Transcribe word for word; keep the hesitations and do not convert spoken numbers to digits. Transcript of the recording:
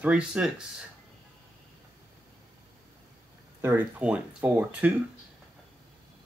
Three six, thirty point four two.